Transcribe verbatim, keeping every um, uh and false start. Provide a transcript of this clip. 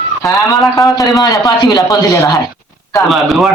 हा, मला का तरी माझ्या पाचवीला पंजलेला आहे का? तुला बी.